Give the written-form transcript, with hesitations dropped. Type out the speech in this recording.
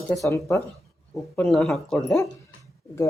ಮತ್ತು ಸ್ವಲ್ಪ ಉಪ್ಪನ್ನು ಹಾಕ್ಕೊಂಡೆ.